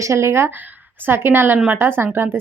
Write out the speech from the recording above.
స్పెషల్గా సకినాలు అనమాట సంక్రాంతి.